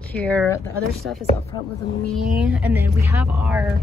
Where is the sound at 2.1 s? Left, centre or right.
Centre.